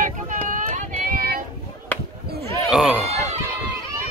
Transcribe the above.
Oh.